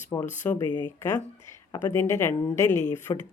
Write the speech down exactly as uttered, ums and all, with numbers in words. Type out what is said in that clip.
ബോൾസും ഉപയോഗിക്കാം. അപ്പോൾ ഇതിന്റെ രണ്ട് ലീഫ്.